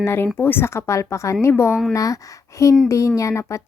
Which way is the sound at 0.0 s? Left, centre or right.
Left.